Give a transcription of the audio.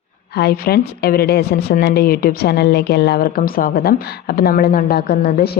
Hi friends, everyday essence എന്ന എന്റെ YouTube ചാനലിലേക്ക് എല്ലാവർക്കും സ്വാഗതം. അപ്പോൾ നമ്മളിന്ന് ഉണ്ടാക്കുന്നത്